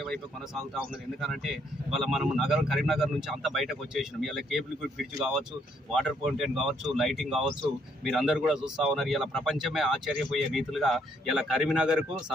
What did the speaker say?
వైపు కొనసాగుతూ ఉన్నది. ఎందుకంటే ఇవాళ మనము నగరం కరీంనగర్ నుంచి అంతా బయటకు వచ్చేసినాం. ఇలా కేబుల్ బ్రిడ్జ్ కావచ్చు, వాటర్ ఫౌంటైన్ కావచ్చు, లైటింగ్ కావచ్చు, మీరందరూ కూడా చూస్తూ ఉన్నారు. ఇలా ప్రపంచమే ఆశ్చర్యపోయే రీతులుగా ఇలా కరీంనగర్కు.